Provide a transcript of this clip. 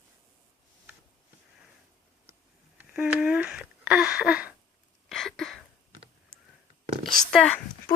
İşte.